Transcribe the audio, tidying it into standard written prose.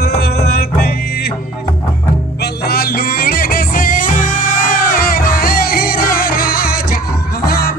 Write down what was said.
बला लूड़े गसे।